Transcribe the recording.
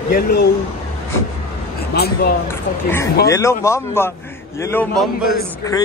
Yellow Mamba fucking Yellow Mamba. Yellow Mamba's crazy.